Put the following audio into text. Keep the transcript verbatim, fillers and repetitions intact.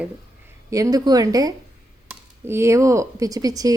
ఎందుకు అంటే ఏవో పిచ్చి పిచ్చి.